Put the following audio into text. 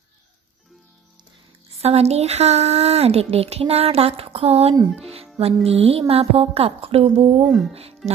สวัสดีค่ะ เด็กๆที่น่ารักทุกคน วันนี้มาพบกับครูบูม